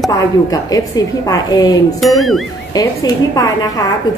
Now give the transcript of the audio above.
ปาอยู่กับ FC พี่ปาเอง ซึ่ง FC พี่ปานะคะคือ